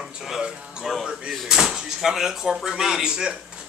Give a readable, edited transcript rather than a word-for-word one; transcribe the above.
To the corporate meeting. She's coming to the corporate Come on, meeting. sit.